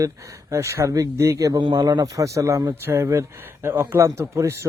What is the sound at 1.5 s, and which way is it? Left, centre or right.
Speech, right.